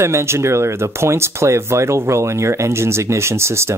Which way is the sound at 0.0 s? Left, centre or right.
Right.